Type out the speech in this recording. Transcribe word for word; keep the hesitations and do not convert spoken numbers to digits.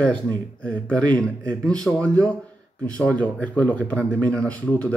Szczesny, eh, Perin e Pinsoglio. Pinsoglio è quello che prende meno in assoluto.